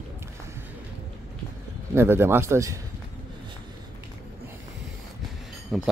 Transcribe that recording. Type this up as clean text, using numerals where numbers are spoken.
Ne vedem astăzi. Îmi